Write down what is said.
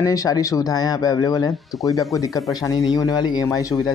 सारी सुविधाएं यहाँ पे अवेलेबल हैं, तो कोई भी आपको दिक्कत परेशानी नहीं होने वाली। EMI सुविधा।